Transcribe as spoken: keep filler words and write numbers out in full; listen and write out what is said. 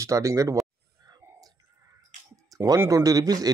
Starting rate one twenty rupees.